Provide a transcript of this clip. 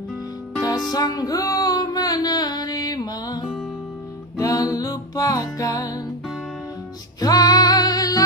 Tak sanggup menerima dan lupakan segala.